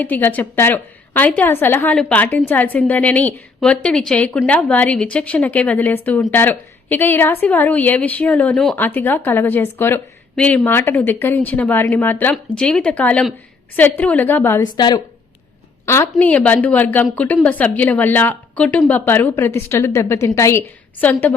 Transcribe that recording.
నిజాయితీగా చెప్తారు. అయితే ఆ సలహాలు పాటించాల్సిందేనని ఒత్తిడి చేయకుండా వారి విచక్షణకే వదిలేస్తూ ఉంటారు. ఇక ఈ రాశి వారు ఏ విషయంలోనూ అతిగా కలగజేసుకోరు. వీరి మాటను ధిక్కరించిన వారిని మాత్రం జీవితకాలం శత్రువులుగా భావిస్తారు. ఆత్మీయ బంధువర్గం, కుటుంబ సభ్యుల వల్ల కుటుంబ పరువు ప్రతిష్టలు దెబ్బతింటాయి. సొంత